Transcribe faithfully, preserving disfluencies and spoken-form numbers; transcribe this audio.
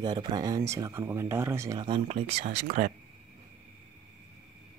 Jika ada pertanyaan silahkan komentar, silahkan klik subscribe.